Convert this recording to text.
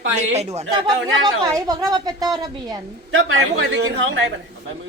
รีบไปด่วน แต่บอกถ้าว่าไปบอกถ้าว่าไปต่อทะเบียน เจ้าไปพวกใครจะกินท้องไหนบัดนี้ ไปมือ